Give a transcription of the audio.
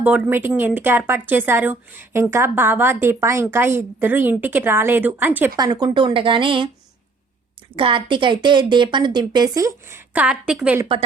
Board meeting ఎందుకు ఏర్పాటు చేశారు? ఇంకా బావా దీప ఇంకా ఇద్దరు ఇంటికి రాలేదు అని చెప్పి అనుకుంటూ ఉండగానే కార్తీక్ అయితే దీపను దింపేసి కార్తీక్ వెళ్ళిపోతాడు.